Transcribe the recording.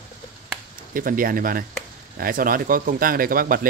Cái phần đèn này vào này. Đấy, sau đó thì có công tắc ở đây các bác bật lên.